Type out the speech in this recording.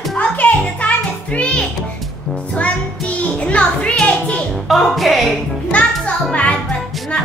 Okay, the time is 3:20. No, 3:18. Okay. Not so bad, but not.